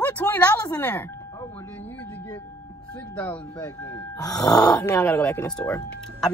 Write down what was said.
Put $20 in there. Oh, well, then you need to get $6 back in. Now I gotta go back in the store.